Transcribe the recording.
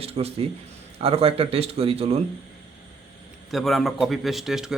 করছি, আরও কয়েকটা টেস্ট করি চলুন। তারপর আমরা copy paste test করে।